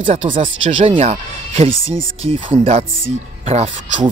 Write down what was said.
Za to zastrzeżenia Helsińskiej Fundacji Praw Człowieka.